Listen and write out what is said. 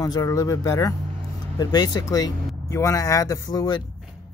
Ones are a little bit better, but basically you want to add the fluid.